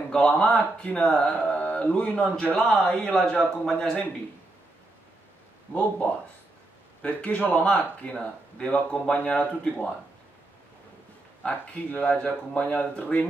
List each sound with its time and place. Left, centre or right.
0.1 s speech: centre
3.2 s a man's voice: centre
5.8 s speech: left
11.9 s speech: left